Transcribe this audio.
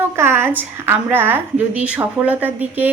কাজ আমরা যদি সফলতার দিকে।